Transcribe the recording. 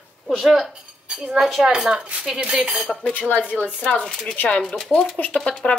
Уже изначально перед этим, как начала делать, сразу включаем духовку, чтобы отправлять.